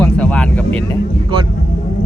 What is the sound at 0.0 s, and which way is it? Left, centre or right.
Vehicle, centre.